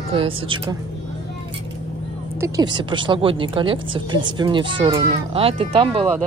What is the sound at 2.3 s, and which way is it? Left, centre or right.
Speech, centre.